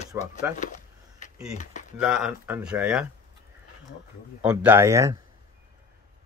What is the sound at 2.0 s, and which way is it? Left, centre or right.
Speech, centre.